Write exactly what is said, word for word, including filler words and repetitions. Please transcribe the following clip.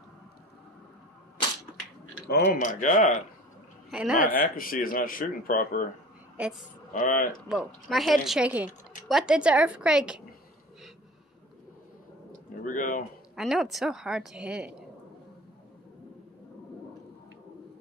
Oh my God. I know. My accuracy is not shooting proper. It's... All right. Whoa. My head's shaking. What? It's an earthquake. Here we go. I know it's so hard to hit it.